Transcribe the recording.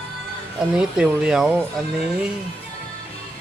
อันนี้เตียวเหลียว อันนี้